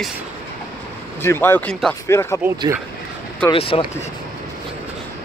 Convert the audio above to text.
De maio, quinta-feira, acabou o dia. Atravessando aqui.